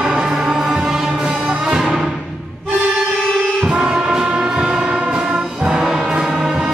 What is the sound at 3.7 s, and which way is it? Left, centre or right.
Brass instrument, centre.